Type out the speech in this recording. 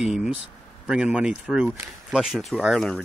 Bringing money through, flushing it through Ireland.